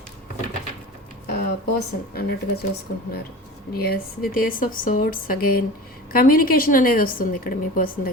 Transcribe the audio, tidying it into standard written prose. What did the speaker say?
Person అన్నట్టుగా చూసుకుంటున్నారు. Yes, with Ace of Swords again communication అనేది వస్తుంది ఇక్కడ మీ పర్సన్.